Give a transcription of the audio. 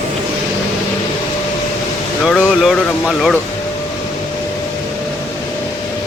Load load ನಮ್ಮ load.